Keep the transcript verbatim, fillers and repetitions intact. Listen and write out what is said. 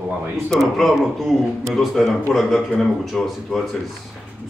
Po vama ispravno? Ustavno pravno tu nedostaje jedan korak, dakle nemoguća ova situacija iz